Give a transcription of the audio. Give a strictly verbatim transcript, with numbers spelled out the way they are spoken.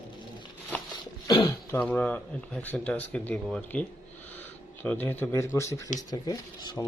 তো আমরা এই ভ্যাকসিনটা আজকে দিব আর কি। তো যেহেতু বের করছি ফ্রিজ থেকে।